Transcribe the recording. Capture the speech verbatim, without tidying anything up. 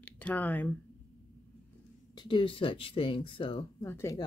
time to do such things. So I think